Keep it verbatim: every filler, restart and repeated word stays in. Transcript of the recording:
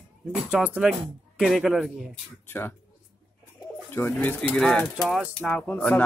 इनकी चोंच तलक ग्रे कलर की है। अच्छा, चोंच भी इसकी ग्रे हाँ, है। चोंच, नाखून और। सब।